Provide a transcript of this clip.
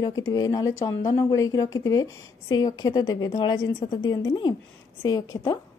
ରଖିଥିବେ, ନହେଲେ ଚନ୍ଦନ ଗୋଳେଇକି ରଖିଥିବେ, ସେଇ ଅକ୍ଷତ ଦେବେ। ଧଳା ଜିନିଷ ତ ଦିଅନ୍ତିନି, ସେଇ ଅକ୍ଷତ।